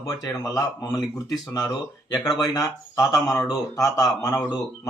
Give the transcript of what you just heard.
Support చేయడం వల్ల మమ్మల్ని గుర్తిస్తున్నారు. ఎక్కడ పోయినా తాత మనవడు, తాత మనవడు.